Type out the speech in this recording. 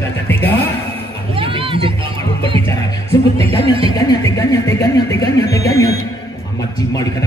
Tega, akhirnya Megizet almarhum berbicara. Sungguh teganya, teganya, teganya, teganya, teganya, teganya. Muhammad Jimal dikatakan.